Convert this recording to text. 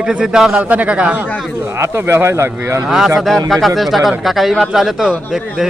চিন্তা ভাবনা, তাই না কাকা? আর তো ব্যথাই লাগবে। আচ্ছা দেন কাকা, চেষ্টা করেন কাকা, এই মাত্র আলে তো।